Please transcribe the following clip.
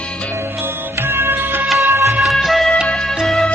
(no speech)